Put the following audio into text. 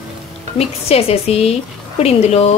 mix చేసేసి ఇప్పుడు ఇందులో